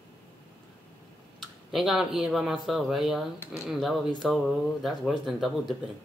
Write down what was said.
Thank God I'm eating by myself, right, y'all? That would be so rude. That's worse than double dipping.